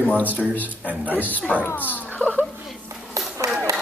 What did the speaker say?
Monsters and nice sprites.